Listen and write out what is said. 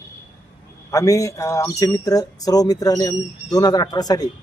आम्ही आमचे मित्र, सर्व मित्र आणि आम्ही 2018 साली.